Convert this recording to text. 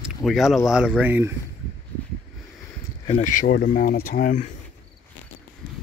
We got a lot of rain in a short amount of time.